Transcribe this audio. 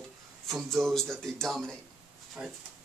From those that they dominate, right?